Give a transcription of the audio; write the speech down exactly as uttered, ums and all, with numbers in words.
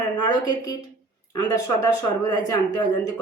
নরকের কীট। আমরা সদা সর্বদা জানতে অজান্তে।